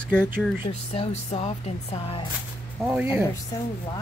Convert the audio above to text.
Skechers. They're so soft inside. Oh, yeah. And they're so light.